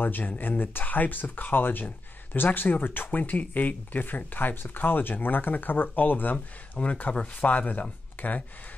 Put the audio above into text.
And the types of collagen. There's actually over 28 different types of collagen. We're not going to cover all of them. I'm going to cover 5 of them, okay?